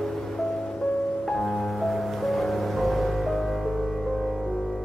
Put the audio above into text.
(no speech)